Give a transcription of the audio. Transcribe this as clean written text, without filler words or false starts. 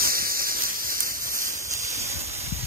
(no speech)